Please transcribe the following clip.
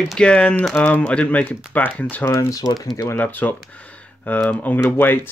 Again, I didn't make it back in time, so I couldn't get my laptop. I'm going to wait.